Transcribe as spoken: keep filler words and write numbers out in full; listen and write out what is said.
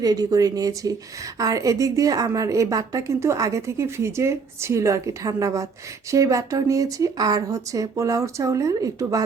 Ready করে নিয়েছি। আর এদিক দিয়ে আমার এই ভাতটা কিন্তু আগে থেকে ফ্রিজে ছিল আর কি, ঠান্ডা ভাত, সেই ভাতটাও নিয়েছি। আর হচ্ছে পোলাওর চাউলের একটু ভাত।